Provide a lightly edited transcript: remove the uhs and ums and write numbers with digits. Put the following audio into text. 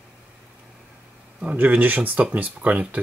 No, 90 stopni spokojnie tutaj.